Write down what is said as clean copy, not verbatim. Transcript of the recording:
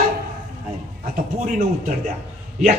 आहे. आता पुरीनं उत्तर द्या. या.